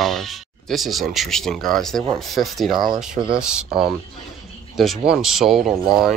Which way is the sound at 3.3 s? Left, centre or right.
Centre.